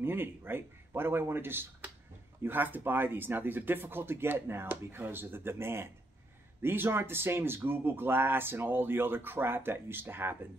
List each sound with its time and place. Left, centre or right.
0.0 s speech: right